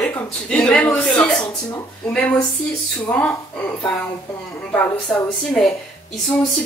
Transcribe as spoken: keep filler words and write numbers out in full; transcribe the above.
Comme tu dis, de montrer aussi, leurs sentiments. Ou même aussi, souvent, on, enfin, on, on parle de ça aussi, mais ils ont aussi